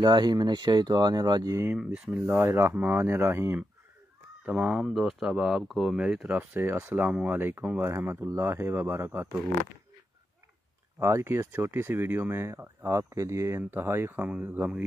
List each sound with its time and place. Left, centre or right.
0.0 s speech: right
1.8 s speech: centre; by 3.6 s right
4.5 s speech: centre
6.2 s speech: centre
11.0 s speech: right
14.2 s speech: right